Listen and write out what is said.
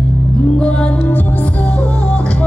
不愿认输。